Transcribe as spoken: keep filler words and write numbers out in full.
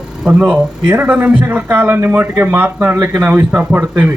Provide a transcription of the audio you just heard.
ಒಂದು ಎರಡು ನಿಮಿಷಗಳ ಕಾಲ ನಿಮ್ಮೊಟ್ಟಿಗೆ ಮಾತನಾಡಲಿಕ್ಕೆ ನಾವು ಇಷ್ಟಪಡ್ತೇವೆ.